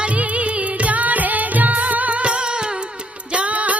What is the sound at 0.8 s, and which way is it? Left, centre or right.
Music, right.